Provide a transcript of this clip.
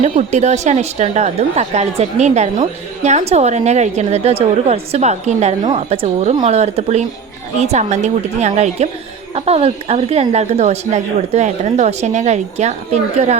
കുട്ടി ദോശയാണ് ഇഷ്ടം കേട്ടോ. അതും തക്കാളി ചട്നി ഉണ്ടായിരുന്നു. ഞാൻ ചോറ് തന്നെ കഴിക്കണത് കേട്ടോ. ചോറ് കുറച്ച് ബാക്കി ഉണ്ടായിരുന്നു. അപ്പോൾ ചോറും മുളക് വറുത്തപ്പുളിയും ഈ ചമ്മന്തിയും കൂട്ടിയിട്ട് ഞാൻ കഴിക്കും. അപ്പോൾ അവർക്ക് രണ്ടാൾക്കും ദോശ ഉണ്ടാക്കി കൊടുത്തു. ഏട്ടനും ദോശ തന്നെ കഴിക്കുക. അപ്പോൾ എനിക്ക്